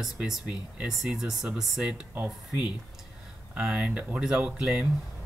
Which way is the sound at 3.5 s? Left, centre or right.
Centre.